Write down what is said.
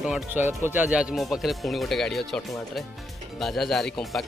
ଅଟୋମାର୍ଟ ସ୍ୱାଗତ କରୁଛି। ଆଜି ମୋ ପାଖରେ ପୁଣି ଗୋଟେ ଗାଡ଼ି ଅଛି ଅଟୋମାର୍ଟରେ, ବାଜାଜ ଆରି କମ୍ପାକ୍ଟ।